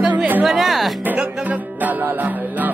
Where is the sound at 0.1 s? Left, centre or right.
Right.